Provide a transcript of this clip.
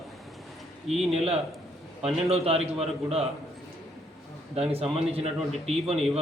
ఈ నెల 12వ తారీఖు వరకు కూడా దానికి సంబంధించినటువంటి టీపని.